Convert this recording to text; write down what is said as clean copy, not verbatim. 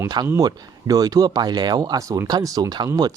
ทั้งหมด โดยทั่วไปแล้วอสูรขั้นสูงทั้งหมด